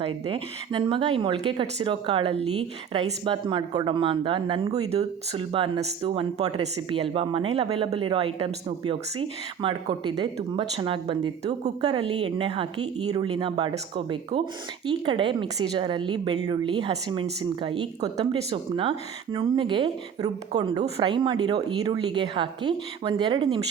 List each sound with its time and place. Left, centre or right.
0.3 s a woman's voice: right